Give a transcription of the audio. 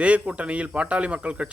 இதே கூட்டணியில் பாட்டாளி மக்கள் கட்சி.